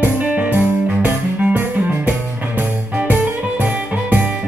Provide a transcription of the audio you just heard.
(no speech)